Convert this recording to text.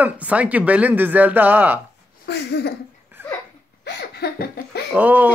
Sanki belin düzeldi ha. Oo.